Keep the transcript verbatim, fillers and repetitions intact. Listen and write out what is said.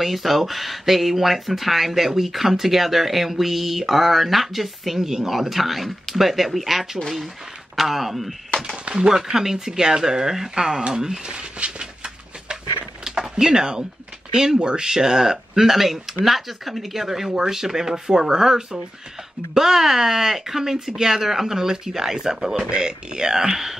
So they wanted some time that we come together and we are not just singing all the time, but that we actually um, were coming together, um, you know, in worship. I mean, not just coming together in worship and for rehearsals, but coming together. I'm gonna lift you guys up a little bit. Yeah.